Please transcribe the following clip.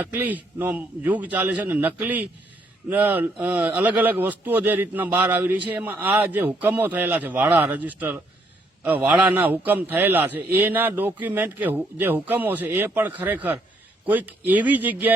નકલીનો યુગ ચાલે છે અને નકલી અલગ અલગ વસ્તુઓ જે રીતના બહાર આવી રહી છે, એમાં આ જે હુકમો થયેલા છે, વાળા રજિસ્ટર વાળાના હુકમ થયેલા છે, એના ડોક્યુમેન્ટ કે જે હુકમો છે એ પણ ખરેખર કોઈક એવી જગ્યાએ.